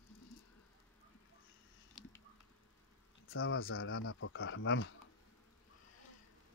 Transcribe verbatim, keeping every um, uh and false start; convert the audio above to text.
Cała zalana pokarmem.